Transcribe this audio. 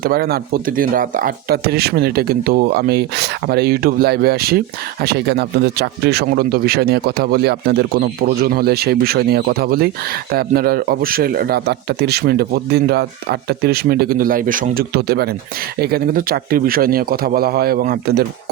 পারেন। আর প্রতিদিন রাত 8টা 30 মিনিটে কিন্তু আমি আমার এই ইউটিউব লাইভে আসি, আর সেইখানে আপনাদের চাকরি সংক্রান্ত বিষয় নিয়ে কথা বলি, আপনাদের কোনো প্রয়োজন হলে সেই বিষয় নিয়ে কথা বলি। তাই আপনারা অবশ্যই রাত 8টা 30 মিনিটে, প্রতিদিন রাত 8টা 30 মিনিটে কিন্তু লাইভে সংযুক্ত হতে পারেন। এখানে কিন্তু চাকরির বিষয় নিয়ে কথা বলা হয় এবং আপনাদের।